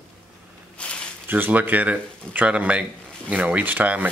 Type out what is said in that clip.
Just look at it, try to make, you know, each time it